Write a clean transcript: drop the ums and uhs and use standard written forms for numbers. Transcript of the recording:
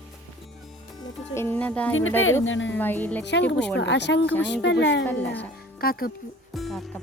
പിന്നെതാ ഇവിടെ ഒരു വൈലറ്റ് ശംഖുപുഷ്പ. ശംഖുപുഷ്പല്ല, കാക്കപ്പൂ. കാക്ക.